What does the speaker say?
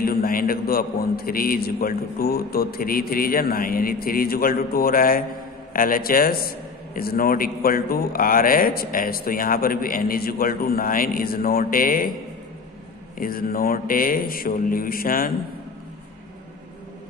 9 रख दो, upon 3 is equal to 2, तो 3 3 या 9, यानी 3 is equal to 2 हो रहा है। LHS is not equal to RHS, तो यहाँ पर भी n is equal to 9 is not a solution।